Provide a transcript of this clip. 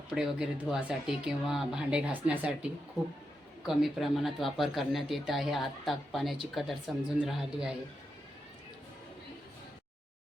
कपडे वगैरे धुवासाठी किंवा भांडे घासण्यासाठी खूप कमी प्रमाणात वापर करण्यात येत आहे. आत्ता पाण्याची कदर समजून राहिली आहे.